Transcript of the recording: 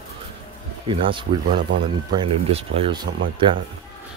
Be nice if we'd run up on a brand new display or something like that.